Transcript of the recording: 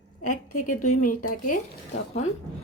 1 থেকে 2 মিনিট আগে তখন।